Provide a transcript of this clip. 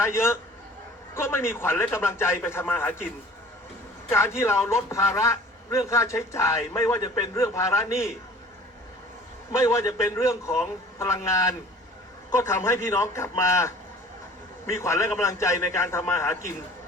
เยอะ ก็ไม่มีขวัญและกำลังใจไปทำมาหากิน การที่เราลดภาระเรื่องค่าใช้จ่าย ไม่ว่าจะเป็นเรื่องภาระหนี้ ไม่ว่าจะเป็นเรื่องของพลังงาน ก็ทำให้พี่น้องกลับมา มีขวัญและกำลังใจในการทำมาหากิน